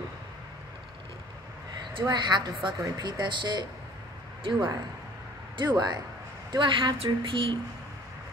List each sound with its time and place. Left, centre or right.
2.0 s a woman's voice: right
5.6 s a woman's voice: right
6.5 s a woman's voice: right